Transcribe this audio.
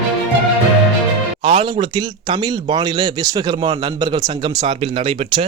ஆலங்குளத்தில் தமிழ் மாநில விஸ்வகர்மா நண்பர்கள் சங்கம் சார்பில் நடைபெற்ற